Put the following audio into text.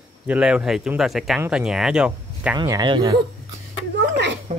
Dưa leo thì chúng ta sẽ cắn ta nhả vô, cắn nhả vô nha.